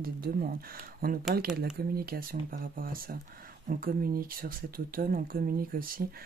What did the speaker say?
Des demandes. On nous parle qu'il y a de la communication par rapport à ça. On communique sur cet automne, on communique aussi.